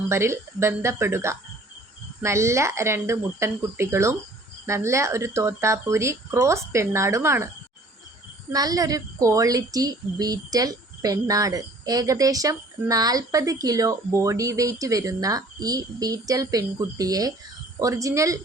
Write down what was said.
നമ്പറിൽ ബന്ധപ്പെടുക. നല്ല രണ്ട് മുട്ടൻ കുട്ടികളും നല്ല ഒരു തോത്താപ്പൂരി ക്രോസ് പെണ്ണാടുമാണ്. നല്ലൊരു ക്വാളിറ്റി ബീറ്റൽ പെണ്ണാട്. ഏകദേശം 40 kilo body weight വരുന്ന ഈ ബീറ്റൽ പെൺകുട്ടിയെ ഒറിജിനൽ.